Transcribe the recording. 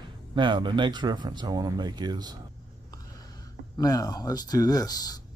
Now, the next reference I want to make is, now, let's do this.